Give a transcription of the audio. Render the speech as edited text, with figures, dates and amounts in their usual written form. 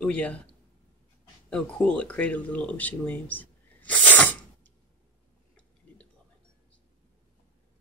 Oh yeah. Oh cool, it created little ocean waves. I need to blow my nose.